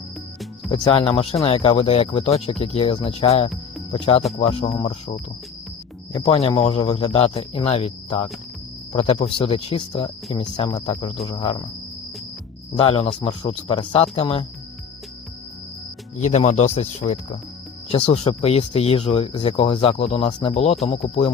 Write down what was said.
Спеціальна машина, яка видає квиточок, який означає початок вашого маршруту. Японія може виглядати і навіть так. Проте повсюди чисто і місцями також дуже гарно. Далі у нас маршрут з пересадками. Їдемо досить швидко. Часу, щоб поїсти їжу з якогось закладу, у нас не було, тому купуємо.